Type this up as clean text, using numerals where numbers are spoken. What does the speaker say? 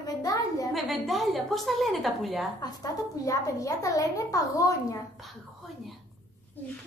Βεντάλια. Με βεντάλια. Πώς τα λένε τα πουλιά; Αυτά τα πουλιά, παιδιά, τα λένε παγόνια. Παγόνια.